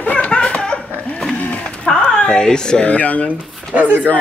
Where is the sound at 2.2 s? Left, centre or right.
Centre.